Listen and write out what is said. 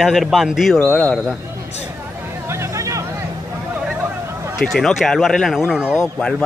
A ser bandido, la verdad. Que no, que ya lo arreglan a uno, no, ¿cuál?